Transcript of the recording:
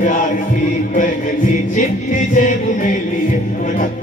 प्यार की पहली चिट्ठी जेब में लिए।